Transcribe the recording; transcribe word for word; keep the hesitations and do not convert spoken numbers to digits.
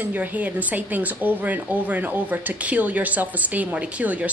In your head and say things over and over and over to kill your self-esteem or to kill your